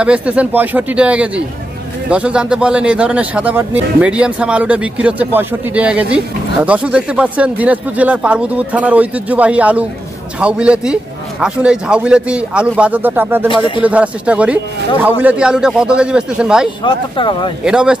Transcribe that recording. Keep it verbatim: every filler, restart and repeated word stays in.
বেচতেছেন পঁয়ষট্টি টাকা কেজি। দর্শক জানতে পারলেন এই ধরনের সাদা পাটনি মিডিয়াম সাম আলুটা বিক্রি হচ্ছে পঁয়ষট্টি টাকা কেজি। দর্শক দেখতে পাচ্ছেন দিনাজপুর জেলার পার্বতীপুর থানার ঐতিহ্যবাহী আলু ঝাউবিলাতি। আসুন এই ঝাউবিলাতি আলুর বাজার দরটা আপনাদের মাঝে তুলে ধরার চেষ্টা করি। ঝাউবিলাতি আলুটা কত কেজি বেচতেছেন ভাই? সত্তর টাকা ভাই। এটাও।